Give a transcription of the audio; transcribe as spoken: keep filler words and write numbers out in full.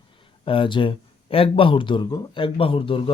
যে এক বাহুর দৈর্ঘ্য, এক বাহুর দৈর্ঘ্য।